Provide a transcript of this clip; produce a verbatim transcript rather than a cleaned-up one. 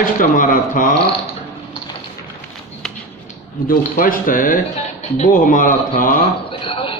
First हमारा था, जो फर्स्ट है वो हमारा था।